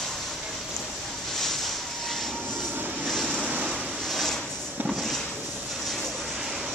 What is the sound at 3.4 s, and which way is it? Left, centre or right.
Vehicle, right.